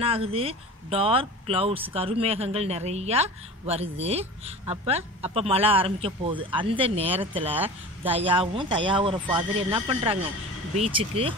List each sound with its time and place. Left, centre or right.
0.0 s speech: centre